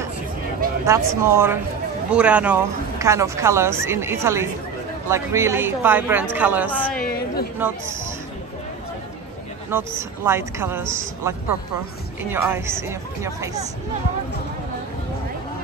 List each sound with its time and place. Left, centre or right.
0.8 s a woman's voice: centre
7.0 s a sound: left
9.7 s speech: centre